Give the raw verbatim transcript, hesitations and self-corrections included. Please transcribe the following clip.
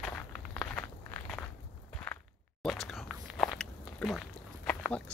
Let's go. Come on. Lex.